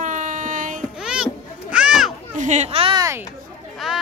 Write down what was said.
Hi. Hi.